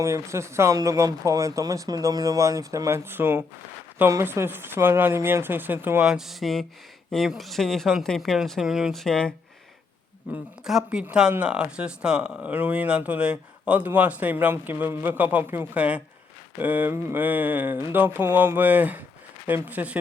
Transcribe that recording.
Przez całą drugą połowę to myśmy dominowali w tym meczu, to myśmy stwarzali więcej sytuacji i w 61 minucie kapitalna asysta Ruina, który od własnej bramki wykopał piłkę do połowy.